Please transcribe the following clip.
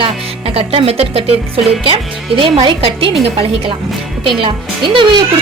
நான் கட்டுற மெத்தட் கட்டி சொல்லியிருக்கேன். இதே மாதிரி கட்டி நீங்கள் பழகிக்கலாம். ஓகேங்களா? இந்த வீடியோ.